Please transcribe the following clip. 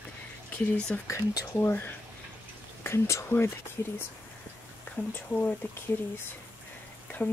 Kitties of contour. Contour the kitties. Contour the kitties.